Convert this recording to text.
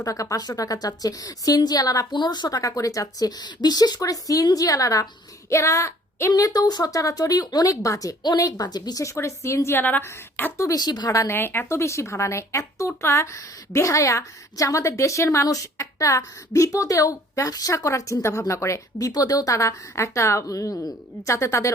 টাকা 500 টাকা চাচ্ছে, সিএনজি আলারা 1500 টাকা করে চাচ্ছে। বিশেষ করে সিএনজি আলারা, এরা এমনিতেও সচরাচরই অনেক বাজে, অনেক বাজে। বিশেষ করে সিএনজি আলারা এত বেশি ভাড়া নেয়, এত বেশি ভাড়া নেয়, এতটা বেহায়া যে আমাদের দেশের মানুষ একটা বিপদেও ব্যবসা করার চিন্তা ভাবনা করে, বিপদেও তারা একটা যাতে তাদের।